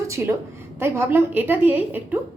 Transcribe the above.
ছিল, তাই ভাবলাম এটা দিয়েই একটু।